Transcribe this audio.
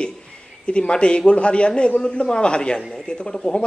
ඉතින් මට ඒගොල්ලෝ හරියන්නේ නැහැ, ඒගොල්ලොන්ට මාව හරියන්නේ නැහැ. ඉතින් එතකොට කොහොම